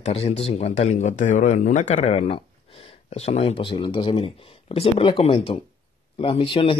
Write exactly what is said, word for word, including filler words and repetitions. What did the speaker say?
Gastar ciento cincuenta lingotes de oro en una carrera, no. Eso no es imposible. Entonces, miren, lo que siempre les comento, las misiones.